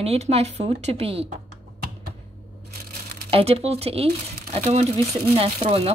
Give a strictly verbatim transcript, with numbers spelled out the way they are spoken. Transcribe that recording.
I need my food to be edible to eat. I don't want to be sitting there throwing up.